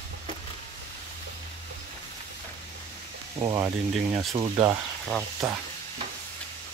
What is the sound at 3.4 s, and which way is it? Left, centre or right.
Speech, centre.